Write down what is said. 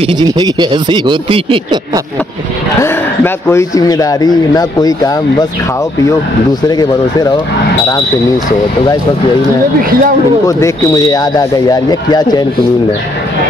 जिंदगी ऐसी होती है, ना कोई जिम्मेदारी ना कोई काम, बस खाओ पियो, दूसरे के भरोसे रहो, आराम से नींद सो। तो गाइस बस यही मैं इनको देख के मुझे याद आ गई यार, ये क्या चैन की नींद है।